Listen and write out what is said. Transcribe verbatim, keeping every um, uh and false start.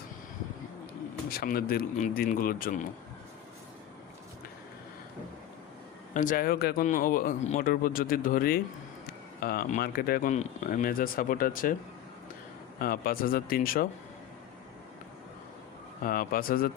সামনের দিন দিনগুলোর জন্য। যাই হোক, এখন মোটর উপর যদি ধরি, মার্কেটে এখন মেজর সাপোর্ট আছে পাঁচ হাজার তিনশো, পাঁচ হাজার।